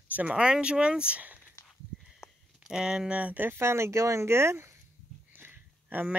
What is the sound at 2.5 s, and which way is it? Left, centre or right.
Speech, centre.